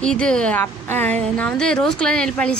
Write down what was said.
இது நான் வந்து rose colour nail polish.